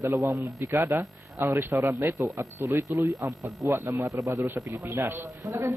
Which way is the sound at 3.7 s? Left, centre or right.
Right.